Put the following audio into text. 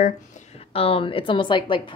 It's almost like